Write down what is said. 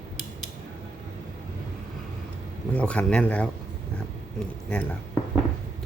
เมื่อเราขันแน่นแล้วนะครับแน่นแล้ว